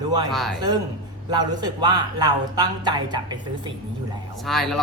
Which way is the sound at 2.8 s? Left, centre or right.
Centre.